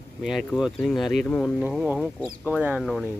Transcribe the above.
මෙයා කිව්වා ඔතනින් හරියටම ඔන්න ඔහොම ඔහොම ඔක්කොම දාන්න ඕනේ.